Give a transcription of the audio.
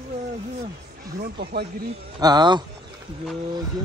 گراؤنڈ په خوا ګیری۔ ہاں۔ جو۔